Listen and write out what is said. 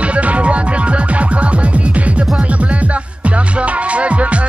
You're the number one contender. Call my DJ the partner blender. Doctor, legend.